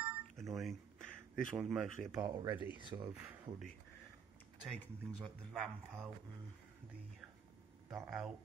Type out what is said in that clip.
Annoying. This one's mostly apart already, so I've already taken things like the lamp out and that out.